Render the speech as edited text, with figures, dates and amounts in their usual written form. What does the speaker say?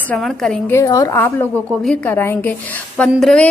श्रवण करेंगे और आप लोगों को भी कराएंगे। 15वें